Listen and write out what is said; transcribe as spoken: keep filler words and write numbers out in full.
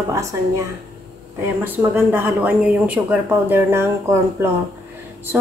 Kalalabasan niya. Kaya mas maganda haluan nyo yung sugar powder ng corn flour. So,